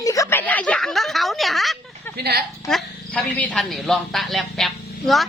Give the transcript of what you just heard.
นี่ก็เป็นอะไรอย่างกับเขาเนี่ยฮะ พี่แนทถ้าพี่ทันนี่ลองตะแลบแป๊บ เหรอ